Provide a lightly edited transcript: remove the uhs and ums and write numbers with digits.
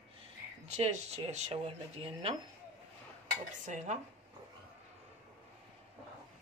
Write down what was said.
الدجاج ديال الشاورما ديالنا وبصيله.